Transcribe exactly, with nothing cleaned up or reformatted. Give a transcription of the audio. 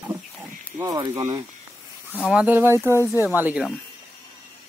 তোমার বাড়ি কোনে? আমাদের বাড়ি তো ওই যে মালিগ্রাম।